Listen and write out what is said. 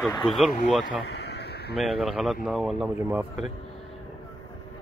गुज़र हुआ था, मैं अगर गलत ना हूँ अल्लाह मुझे माफ़ करे।